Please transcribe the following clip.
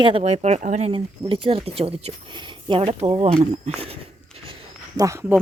ചെയ്യാതെ പോയപ്പോൾ അവൻ എന്നെ വിളിച്ചു നിർത്തി ചോദിച്ചു, എവിടെ പോവുകയാണെന്ന്. ദാ.